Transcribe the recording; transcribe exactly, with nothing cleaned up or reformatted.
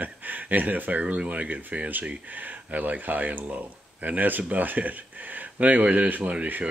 And if I really want to get fancy, I like high and low. And that's about it. But anyways, I just wanted to show